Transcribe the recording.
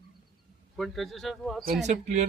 पण त्याच्याशी तू concept clear.